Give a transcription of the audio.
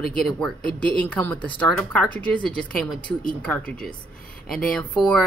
To get it work. It didn't come with the startup cartridges. It just came with 2 ink cartridges. And then for